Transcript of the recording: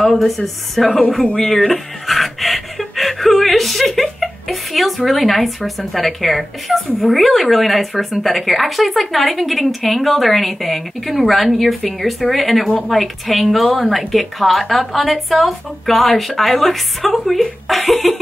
Oh, this is so weird. Who is she? It feels really nice for synthetic hair. It feels really, really nice for synthetic hair. Actually, it's like not even getting tangled or anything. You can run your fingers through it and it won't like tangle and like get caught up on itself. Oh gosh, I look so weird.